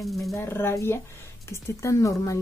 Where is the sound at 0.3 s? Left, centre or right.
Left.